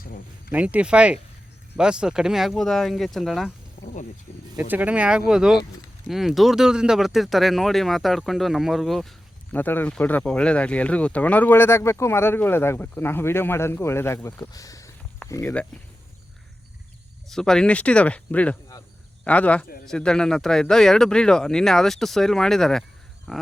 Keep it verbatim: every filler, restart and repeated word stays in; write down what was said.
Ninety five bus. ಕಡಿಮೆ ಆಗ್ಬೋದಾ ಹಿಂಗೆ ಚಂದ್ರಣ್ಣ? ಹೆಚ್ಚು ಕಡಿಮೆ ಆಗ್ಬೋದು. ಹ್ಞೂ, ದೂರ ದೂರದಿಂದ ಬರ್ತಿರ್ತಾರೆ, ನೋಡಿ ಮಾತಾಡಿಕೊಂಡು ನಮ್ಮವ್ರಿಗೂ ಮಾತಾಡ್ಕೊಂಡು ಕೊಡ್ರಪ್ಪ. ಒಳ್ಳೇದಾಗಲಿ ಎಲ್ರಿಗೂ. ತೊಗೊಳೋರ್ಗೂ ಒಳ್ಳೇದಾಗಬೇಕು, ಮಾರೋರ್ಗೂ ಒಳ್ಳೇದಾಗಬೇಕು, ನಾವು ವೀಡಿಯೋ ಮಾಡೋನ್ಗೂ ಒಳ್ಳೇದಾಗಬೇಕು. ಹಿಂಗಿದೆ. ಸೂಪರ್. ಇನ್ನೆಷ್ಟಿದ್ದಾವೆ ಬ್ರೀಡು? ಆದ್ವಾ? ಸಿದ್ದಣ್ಣನ ಹತ್ರ ಇದ್ದಾವೆ ಎರಡು ಬ್ರೀಡು. ನಿನ್ನೆ ಆದಷ್ಟು ಸೇಲ್ ಮಾಡಿದ್ದಾರೆ.